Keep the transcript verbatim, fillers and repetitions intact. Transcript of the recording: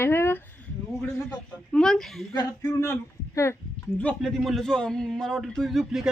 होय हो. उघडच होत आता. मग? मी घरात फिरून आलो. हं. झोपल्या ती, म्हणलं जो मला वाटलं तू झोपली.